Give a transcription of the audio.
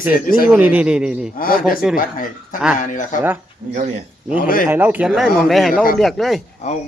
เศษมีอยู่นี่ นี่ เราพกอยู่นี่ เดี๋ยวสิปัดให้ทางหน้านี่แหละครับ เดี๋ยว นี่ครับนี่ นี่ เอาเลย ให้เราเขียนเลย หม่องใดให้เราเลือกเลย เอา